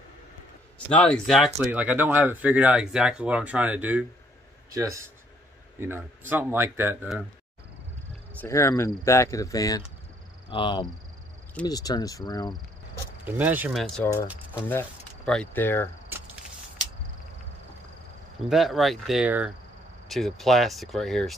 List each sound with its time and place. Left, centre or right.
0.9 s speech: centre
8.4 s speech: centre
13.2 s speech: centre
18.5 s speech: centre